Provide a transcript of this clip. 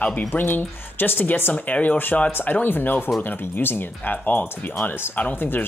I'll be bringing just to get some aerial shots. I don't even know if we're gonna be using it at all, to be honest. I don't think there's